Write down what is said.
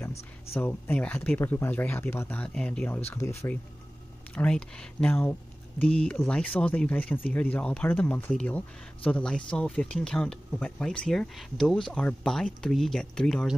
So anyway, I had the paper coupon. I was very happy about that, and you know, it was completely free. All right, now the Lysols that you guys can see here, these are all part of the monthly deal. So the Lysol 15 count wet wipes here, those are buy 3 get $3.